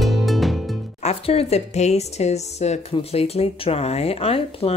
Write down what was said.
After the paste is completely dry, I apply